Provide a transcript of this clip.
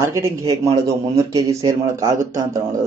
Marketing ಹೇಗೆ ಮಾಡೋದು, 300 KG sale ಮಾಡೋಕ್ಕಾಗುತ್ತಾ ಅಂತ ನೋಡೋದು.